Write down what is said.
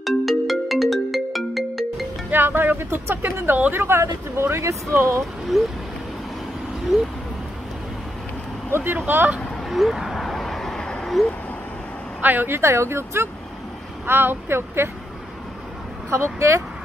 야, 나 여기 도착했는데 어디로 가야 될지 모르겠어. 어디로 가? 아, 일단 여기서 쭉? 아, 오케이, 오케이. 가볼게.